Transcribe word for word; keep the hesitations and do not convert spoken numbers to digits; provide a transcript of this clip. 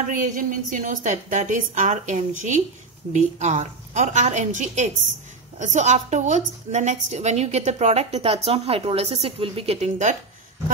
Reagent means you know that that is R M G B R or R M G X. So afterwards, the next, when you get the product, that's on hydrolysis, it will be getting that.